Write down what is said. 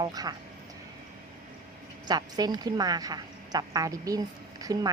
ค่ะ จับเส้นขึ้นมาค่ะ จับปลายริบบิ้นขึ้นมา